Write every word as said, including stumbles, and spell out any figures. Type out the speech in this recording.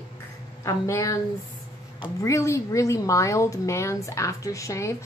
A man's, a really, really mild man's aftershave.